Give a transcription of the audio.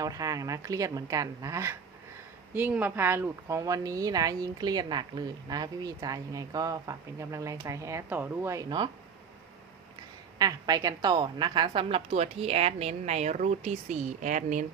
วทางนะเครียดเหมือนกันนะคะ ยิ่งมาพาหลุดของวันนี้นะ ยิ่งเครียดหนักเลยนะคะพี่ๆจ๋ายังไงก็ฝากเป็นกำลังแรงใจให้แอดต่อด้วยเนาะ อ่ะไปกันต่อนะคะสำหรับตัวที่แอดเน้นในรูดที่ 4 แอดเน้น